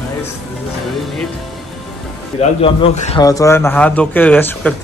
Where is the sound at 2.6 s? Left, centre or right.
Left.